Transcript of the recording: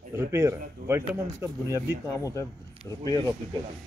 Repair है। Vitamin का बुनियादी काम होता है repair of the body.